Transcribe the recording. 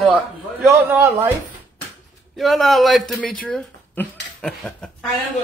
You don't know our life. You don't know our life, Demetria. I am.